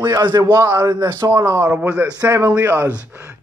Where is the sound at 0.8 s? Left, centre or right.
Right.